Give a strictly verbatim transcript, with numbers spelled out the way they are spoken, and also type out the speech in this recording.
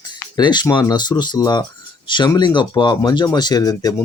ರೇಷ್ಮಾ, ನಸ್ರುಲ್ಲಾ, ಶಂಭುಲಿಂಗಪ್ಪ, ಮಂಜಮ್ಮ ಸೇರಿದಂತೆ.